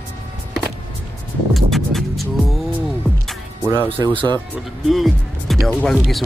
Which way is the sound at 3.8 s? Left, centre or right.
Left.